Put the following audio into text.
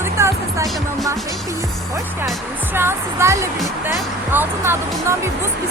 Çocuktan Sesler kanalına hepiniz hoş geldiniz. Şu an sizlerle birlikte Altındağ'da bulunan bir buz.